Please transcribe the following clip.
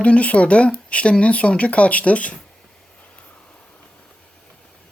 Dördüncü soruda işleminin sonucu kaçtır?